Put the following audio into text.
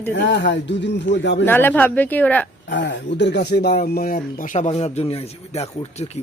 হ্যাঁ হ্যাঁ, দুদিন পুরো যাবে না। নাহলে ভাববে কি ওরা। হ্যাঁ, ওদের কাছে মানে বাসা ভাঙার জন্য আছে, দেখ করছে কি।